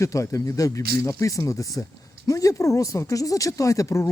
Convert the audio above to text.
Читайте мені, де в Біблії написано, де це. Ну, є пророцтво. Кажу, зачитайте пророцтво.